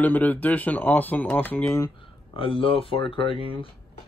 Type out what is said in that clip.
Limited edition. Awesome, awesome game. I love Far Cry games.